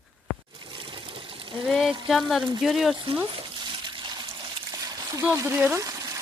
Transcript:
Evet canlarım, görüyorsunuz. Su dolduruyorum.